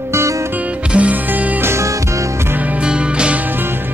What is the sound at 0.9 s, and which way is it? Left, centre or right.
Music, right.